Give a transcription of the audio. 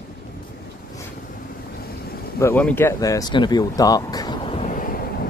But when we get there, it's going to be all dark.